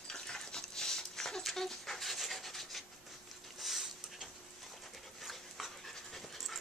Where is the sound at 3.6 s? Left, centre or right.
Centre.